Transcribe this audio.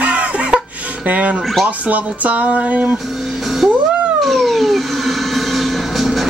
And boss level time! Woo!